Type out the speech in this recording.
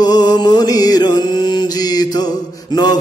মণিরঞ্জিত।